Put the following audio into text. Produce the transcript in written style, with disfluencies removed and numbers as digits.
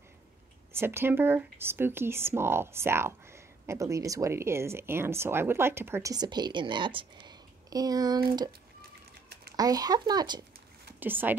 September Spooky Small Sal, I believe is what it is. And so I would like to participate in that. And I have not decided.